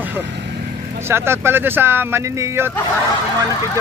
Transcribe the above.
Shoutout pala doon sa Maniniyot. Kumuha ng.